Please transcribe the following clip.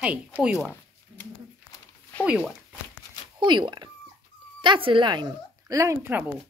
Hey, who you are? Who you are? Who you are? That's a lime. Lime trouble.